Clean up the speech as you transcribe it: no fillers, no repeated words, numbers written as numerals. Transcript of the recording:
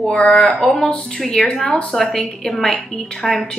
For almost 2 years now, so I think it might be time to